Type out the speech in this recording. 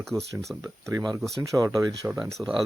Questions ഉണ്ട്. 3 mark question, short, very short answer.